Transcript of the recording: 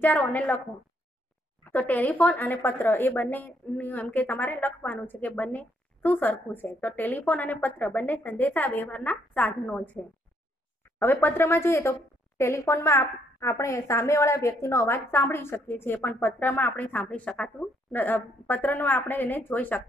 વિચારો અને લખો. તો ટેલિફોન અને પત્ર એ બંનેનું એમ કે તમારે લખવાનું છે કે બંને શું સરખું છે. તો ટેલિફોન અને પત્ર બંને સંદેશા વ્યવહારના સાધનો છે. હવે પત્રમાં જોઈએ તો ટેલિફોનમાં આપણે સામેવાળા વ્યક્તિનો અવાજ સાંભળી શકીએ છીએ, પણ પત્રમાં આપણે સાંભળી શકાતું, પત્રનો આપણે એને જોઈ શકતા.